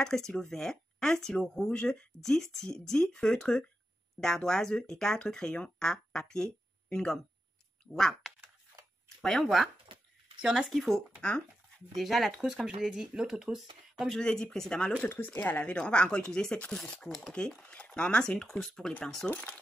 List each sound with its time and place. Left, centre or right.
0.0 s speech: centre
11.1 s speech: centre
11.9 s speech: centre
14.2 s speech: centre
15.0 s speech: left; by 19.3 s centre